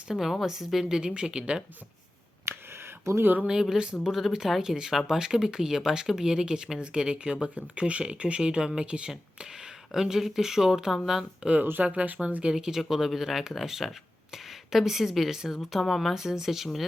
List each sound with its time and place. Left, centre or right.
0.1 s speech: centre
1.0 s speech: right
3.4 s speech: centre
9.9 s speech: centre
11.8 s speech: right
12.4 s speech: centre
12.8 s speech: centre
16.1 s speech: centre